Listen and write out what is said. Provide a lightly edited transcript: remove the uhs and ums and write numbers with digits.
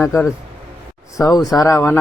કર સૌ સારાવાના.